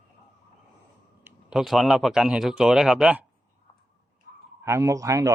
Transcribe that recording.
ทกถอนรับประกันให้ทุกตัวนะครับเด้อ หางมกหางดอก